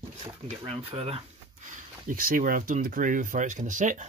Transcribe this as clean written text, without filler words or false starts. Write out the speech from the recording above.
See if we can get round further. You can see where I've done the groove where it's going to sit.